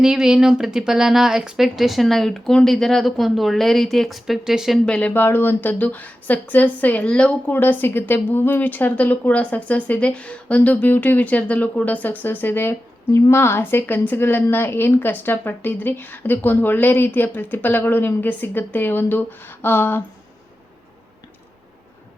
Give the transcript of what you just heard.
ನೀವೇನು ಪ್ರತಿಫಲನ ಎಕ್ಸ್ಪೆಕ್ಟೇಷನ್ನ ಇಟ್ಕೊಂಡಿದ್ದೀರ, ಅದಕ್ಕೊಂದು ಒಳ್ಳೆ ರೀತಿ ಎಕ್ಸ್ಪೆಕ್ಟೇಷನ್, ಬೆಲೆ ಬಾಳುವಂಥದ್ದು, ಸಕ್ಸಸ್ ಎಲ್ಲವೂ ಕೂಡ ಸಿಗುತ್ತೆ. ಭೂಮಿ ವಿಚಾರದಲ್ಲೂ ಕೂಡ ಸಕ್ಸಸ್ ಇದೆ, ಒಂದು ಬ್ಯೂಟಿ ವಿಚಾರದಲ್ಲೂ ಕೂಡ ಸಕ್ಸಸ್ ಇದೆ. ನಿಮ್ಮ ಆಸೆ ಕನಸುಗಳನ್ನು ಏನು ಕಷ್ಟಪಟ್ಟಿದ್ರಿ, ಅದಕ್ಕೊಂದು ಒಳ್ಳೆ ರೀತಿಯ ಪ್ರತಿಫಲಗಳು ನಿಮಗೆ ಸಿಗುತ್ತೆ. ಒಂದು.